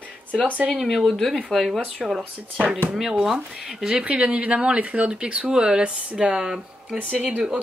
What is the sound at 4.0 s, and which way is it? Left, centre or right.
Speech, right.